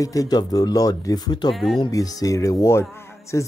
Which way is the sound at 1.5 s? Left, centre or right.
Centre.